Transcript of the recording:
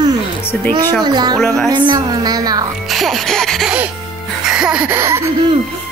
It's a big shock for all of us.